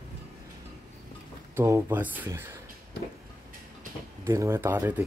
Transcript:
तो बस फिर दिन में तारे।